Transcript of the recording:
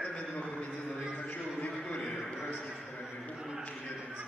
Победила Лихачева Виктория, Уральский федеральный округ, Челябинск.